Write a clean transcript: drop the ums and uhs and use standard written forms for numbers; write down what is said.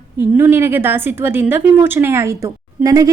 ಇನ್ನು ನಿನಗೆ ದಾಸಿತ್ವದಿಂದ ವಿಮೋಚನೆಯಾಯಿತು. ನನಗೆ.